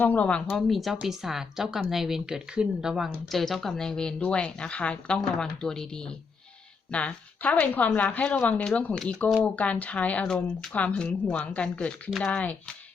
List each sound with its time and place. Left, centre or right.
0.0 s speech: left
0.5 s speech: centre
2.9 s speech: centre
5.1 s speech: centre
6.9 s speech: left
10.2 s speech: centre
10.7 s speech: left